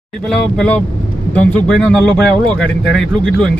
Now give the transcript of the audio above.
પેલો ધનસુખભાઈ નો નલ્લોભાઈ આવલો ગાડીને, તેને એટલું કીધું.